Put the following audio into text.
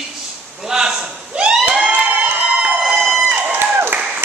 Blossom.